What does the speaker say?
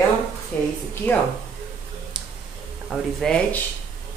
Que é esse aqui, ó. Aurivete.